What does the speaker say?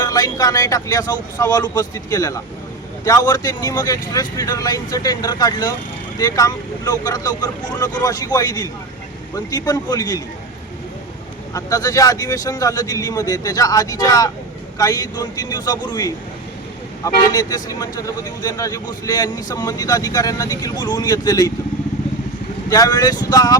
Line का नाही टाकली असा सवाल उपस्थित केलेला. त्यावर त्यांनी मग एक्सप्रेस फीडर लाईनचं टेंडर काढलं, ते काम लवकरात लवकर पूर्ण करू अशी ग्वाही दिली, पण ती पण फोल गेली. आत्ताचं जे अधिवेशन झालं दिल्लीमध्ये, त्याच्या आधीच्या काही 2-3 दिवसापूर्वी आपले नेते श्रीमंत छत्रपती उदयनराजे भोसले यांनी संबंधित अधिकाऱ्यांना देखील बोलवून घेतलेलं इथं. त्यावेळेस सुद्धा हा